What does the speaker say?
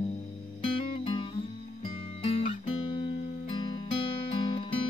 (no speech)